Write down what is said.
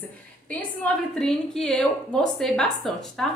Pense numa vitrine que eu gostei bastante, tá?